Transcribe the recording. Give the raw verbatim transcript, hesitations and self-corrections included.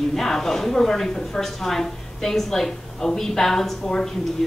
You now, but we were learning for the first time things like a Wii balance board can be used.